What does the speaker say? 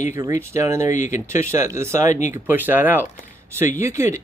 You can reach down in there, you can tush that to the side, and you can push that out. So you could